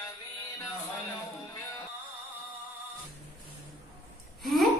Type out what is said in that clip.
হ্যাঁ।